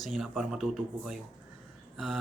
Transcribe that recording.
Sa inyo para matuto po kayo.